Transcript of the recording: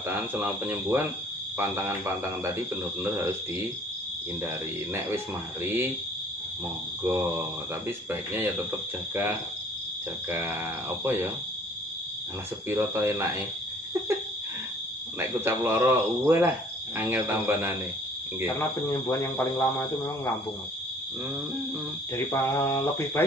Selama penyembuhan, pantangan-pantangan tadi benar-benar harus dihindari. Nek wis mari monggo, tapi sebaiknya ya tetap jaga jaga apa ya? Alah, sepiro to enake. Nek kucap loro, lah angel tambanane. Nggih. Karena penyembuhan yang paling lama itu memang lambung, Mas. Daripada lebih baik.